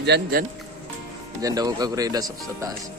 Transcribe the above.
Diyan, diyan. Diyan daw ka kurida sa taas.